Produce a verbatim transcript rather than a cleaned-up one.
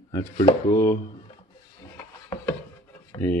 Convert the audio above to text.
That's pretty cool.